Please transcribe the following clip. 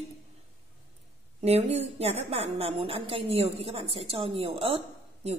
Nếu như nhà các bạn mà muốn ăn cay nhiều thì các bạn sẽ cho nhiều ớt, nhiều.